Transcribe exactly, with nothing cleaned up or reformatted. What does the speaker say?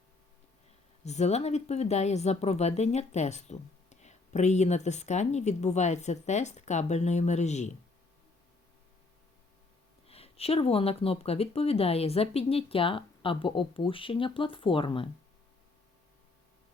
Зелена відповідає за проведення тесту. При її натисканні відбувається тест кабельної мережі. Червона кнопка відповідає за підняття або опущення платформи.